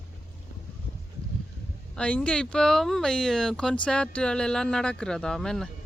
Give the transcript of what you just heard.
இங்கே இப்போவும் கொன்சர்ட்டுகள் எல்லாம் நடக்கிறதாம் என்ன?